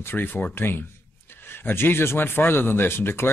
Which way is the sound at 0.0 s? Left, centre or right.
Left.